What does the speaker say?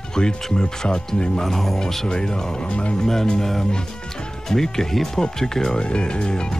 Rytmuppfattning man har och så vidare. Men mycket hiphop tycker jag är.